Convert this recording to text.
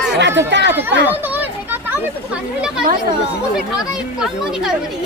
아, 덥다, 덥다. 여러분들 제가 땀을 조금 많이 흘려가지고 옷을 갈아입고 한 거니까 여러분들.